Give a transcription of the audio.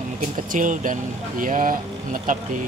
Mungkin kecil dan dia menetap di